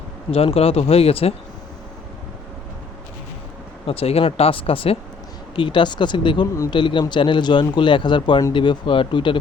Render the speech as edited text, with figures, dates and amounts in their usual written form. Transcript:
Join করা হয়তো হয়ে গেছে। আচ্ছা, এখানে টাস্ক আছে, কী টাস্ক আছে দেখুন। টেলিগ্রাম চ্যানেলে জয়েন করলে 1000 পয়েন্ট দিবে, টুইটারে।